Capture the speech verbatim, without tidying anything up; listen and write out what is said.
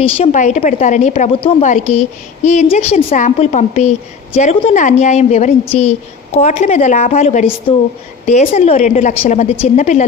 విషయం బయట పెడతారని ప్రభుత్వం వారికి ఈ ఇంజెక్షన్ శాంపుల్ పంపి జరుగుతున్న అన్యాయం వివరించి కోట్ల మీద లాభాలు గడిస్తూ దేశంలో రెండు లక్షల మంది చిన్నపిల్లలు.